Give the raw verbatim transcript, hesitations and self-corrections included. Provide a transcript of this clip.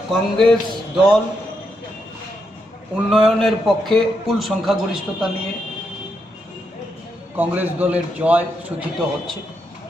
কংগ্রেস দল উন্নয়নের পক্ষে কুল সংখ্যাগরিষ্ঠতা নিয়ে কংগ্রেস দলের জয় সূচিত হচ্ছে।